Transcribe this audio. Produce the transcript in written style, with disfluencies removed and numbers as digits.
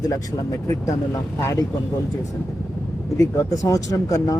లక్షల మెట్రిక్ టన్నుల ప్యాడీ కొనుగోలు చేసింది. ఇది గత సంవత్సరం కన్నా